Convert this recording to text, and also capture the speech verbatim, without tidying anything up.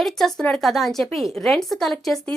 ఏడిచేస్తున్నాడు కదా అని చెప్పి రెంట్స్ కలెక్ట్ చేసి.